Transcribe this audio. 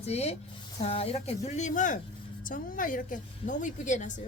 자, 이렇게 눌림을 정말 이렇게 너무 이쁘게 해놨어요.